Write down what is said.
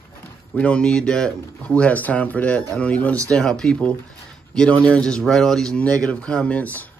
We don't need that. Who has time for that? I don't even understand how people get on there and just write all these negative comments.